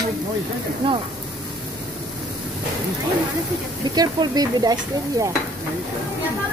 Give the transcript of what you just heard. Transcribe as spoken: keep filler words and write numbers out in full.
No, he's drinking. No. Be careful, baby. The ice area.